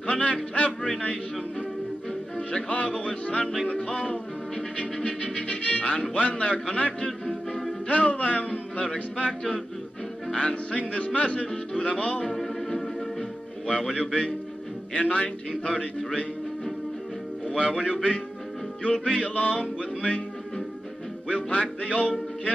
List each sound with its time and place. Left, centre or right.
0.0 s music: left
2.7 s music: left
10.3 s music: left
12.4 s music: centre
13.7 s music: left
17.6 s music: left
21.3 s music: left